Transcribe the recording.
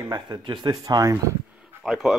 Method, just this time I put a